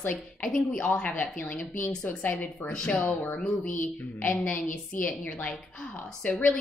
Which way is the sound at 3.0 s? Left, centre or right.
Left.